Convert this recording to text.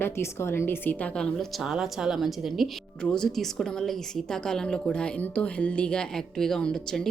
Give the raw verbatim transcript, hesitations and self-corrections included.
తీసుకోవాలండి. శీతాకాలంలో చాలా చాలా మంచిదండి. రోజు తీసుకోవడం వల్ల ఈ శీతాకాలంలో కూడా ఎంతో హెల్దీగా, యాక్టివ్గా ఉండొచ్చండి.